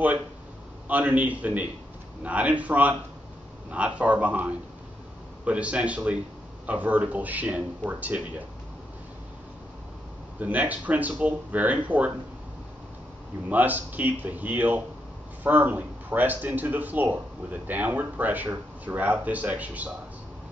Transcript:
Foot underneath the knee, not in front, not far behind, but essentially a vertical shin or tibia. The next principle, very important, you must keep the heel firmly pressed into the floor with a downward pressure throughout this exercise.